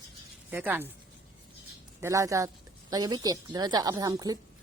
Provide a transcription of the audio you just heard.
เดี๋ยวก่อน เดี๋ยวเรายังไม่เก็บ เดี๋ยวเราจะเอาไปทำคลิป